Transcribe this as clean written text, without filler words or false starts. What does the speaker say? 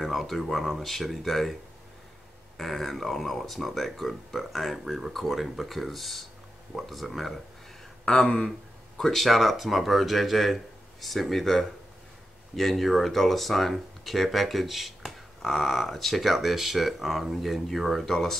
Then I'll do one on a shitty day and I'll know it's not that good, but I ain't re-recording because what does it matter? Quick shout out to my bro JJ. He sent me the Yen Euro dollar sign care package. Check out their shit on Yen Euro dollar.